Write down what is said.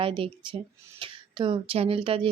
দেখছে। তো চ্যানেলটা যে।